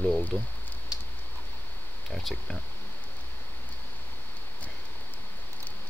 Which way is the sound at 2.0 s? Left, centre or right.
Centre.